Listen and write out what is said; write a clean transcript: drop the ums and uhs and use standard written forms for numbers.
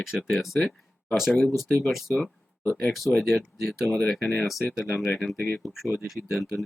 একসাথে আছে। তো আশা করি বুঝতেই পারছো। তো x Y Z যেহেতু আমাদের এখানে আছে, তাহলে আমরা এখান থেকে খুব সহজে সিদ্ধান্ত।